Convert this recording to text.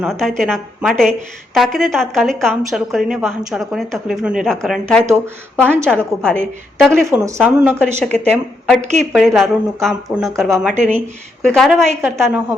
ન થાય તેના માટે તાકીદે તાત્કાલિક કામ શરૂ કરીને વાહન ચાલકોને તકલીફનું નિરાકરણ થાય તો વાહન ચાલકો ભારે તકલીફોનો સામનો ન કરી શકે તેમ અટકી પડેલા રોડનું કામ પૂર્ણ કરવા માટેની કોઈ કાર્યવાહી કરતા ન હોવા.